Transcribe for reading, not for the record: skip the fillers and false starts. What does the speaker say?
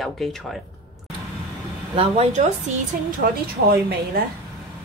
有機菜啦。嗱，為咗試清楚啲菜味呢。